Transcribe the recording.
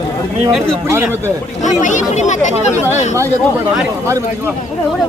எடுத்து புடிங்க.